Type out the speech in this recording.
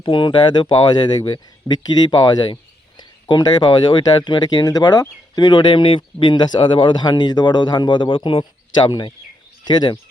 পুরোনো টায়ার দেখবে পাওয়া যায়, দেখবে বিক্রি পাওয়া যায়, কম টাকায় পাওয়া যায়। ওই টায়ার তুমি একটা কিনে নিতে পারো। তুমি রোডে এমনি বিন্দাস চালাতে পারো, ধান নিয়ে যেতে পারো, ধান বয়াতে পারো, কোনো চাপ নাই, ঠিক আছে।